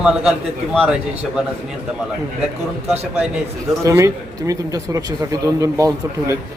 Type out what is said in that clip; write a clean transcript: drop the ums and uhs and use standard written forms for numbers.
मला घालतात की मारायच्या हिशोबानंच नेलं मला. पॅक करून कशा पाय न्यायचं जरूर. तुम्ही तुमच्या सुरक्षेसाठी दोन दोन बाउन्सर ठेवलेत.